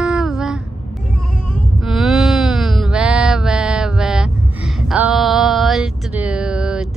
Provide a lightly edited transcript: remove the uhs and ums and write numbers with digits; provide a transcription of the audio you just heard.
Ba. Ba ba ba. All through.